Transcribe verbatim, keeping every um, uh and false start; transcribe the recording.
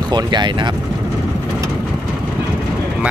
โคนใหญ่นะครับ